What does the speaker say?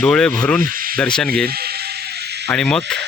डोळे भरून दर्शन घेईन आणि मग.